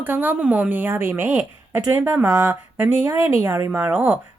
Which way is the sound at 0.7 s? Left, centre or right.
Right.